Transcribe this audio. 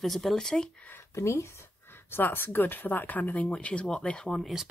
Visibility beneath. So that's good for that kind of thing, which is what this one is.